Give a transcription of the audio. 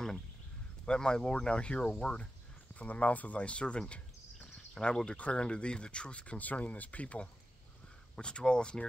Let my Lord now hear a word from the mouth of thy servant, and I will declare unto thee the truth concerning this people, which dwelleth near.